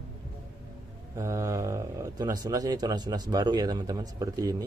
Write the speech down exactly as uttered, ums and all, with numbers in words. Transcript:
Uh, tunas-tunas ini tunas-tunas baru ya teman-teman, seperti ini.